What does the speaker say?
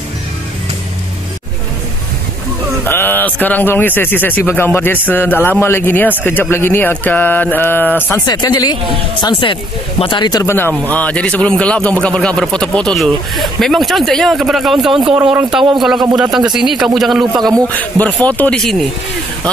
Sekarang dorang ni sesi-sesi bergambar. Jadi tidak lama lagi ni ya, sekejap lagi ni akan sunset kan, Jeli? Sunset, matahari terbenam. Jadi sebelum gelap dorang bergambar-gambar, berfoto-foto dulu. Memang cantiknya kepada kawan-kawanku orang-orang Tawau, kalau kamu datang ke sini, kamu jangan lupa kamu berfoto di sini.